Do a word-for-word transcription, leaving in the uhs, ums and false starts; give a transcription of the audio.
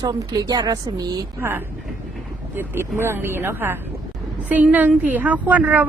ชมคลิปยารัศมีค่ะ อยู่ติดเมืองนี้เนาะค่ะ สิ่งหนึ่งที่เฮาควรระ